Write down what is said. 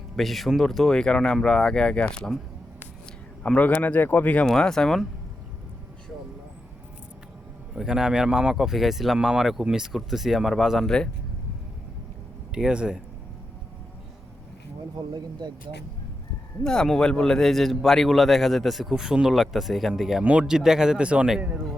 বেশি সুন্দর, তো এই কারণে আমরা আগে আগে আসলাম। আমরা ওখানে যে কফি খাবো, হ্যাঁ সাইমন? ওইখানে আমি আর মামা কফি খাইছিলাম। মামারে খুব মিস করতেছি, আমার বাজান রে। ঠিক আছে, মোবাইল ফললে কিন্তু একদম। না, মোবাইল বললে এই যে বাড়িগুলা দেখা যাইতেছে, খুব সুন্দর লাগতেছে। এখান থেকে মসজিদ দেখা যাইতেছে অনেক।